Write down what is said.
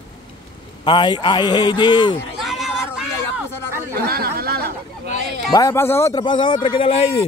Ay, ay, Heidi. Vaya, pasa otra, que da la Heidi.